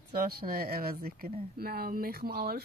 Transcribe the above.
جاشونه عوض کنه. ما می‌خوام اولش.